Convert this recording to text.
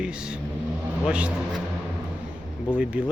Бачите, були.